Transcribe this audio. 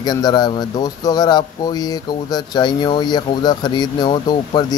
के अंदर आए हुए हैं। दोस्तों अगर आपको ये कबूतर चाहिए हो, ये कबूतर ख़रीदने हो तो ऊपर दिए।